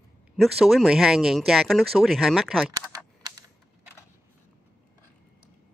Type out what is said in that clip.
Nước suối 12.000 chai, có nước suối thì hơi mắc thôi.